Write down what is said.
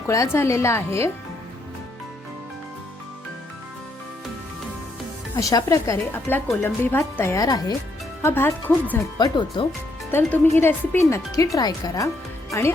मोकळा झालेला आहे. अशा प्रकारे आपला कोलंबी भात तयार आहे. हा भात खूप झटपट होतो, तर तुम्ही ही रेसिपी नक्की ट्राय करा आणि.